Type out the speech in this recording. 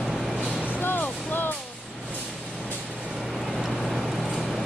So close.